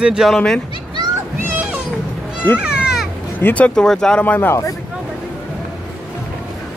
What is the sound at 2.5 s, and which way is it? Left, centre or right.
Goat, centre.